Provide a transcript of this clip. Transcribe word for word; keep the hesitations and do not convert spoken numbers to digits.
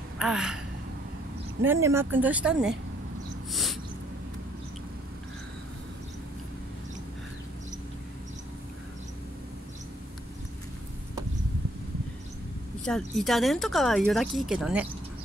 ああ、なんねまっくんどうしたんね。いた、板電とかはよらきいけどね。